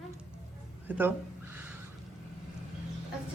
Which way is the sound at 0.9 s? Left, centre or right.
Centre.